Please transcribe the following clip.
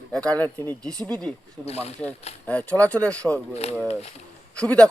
এখানে তিনি জিসিবি দিয়ে শুধু মানুষের চলাচলের সুবিধা।